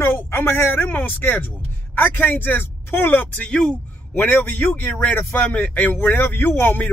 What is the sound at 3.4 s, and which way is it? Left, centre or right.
Speech, centre.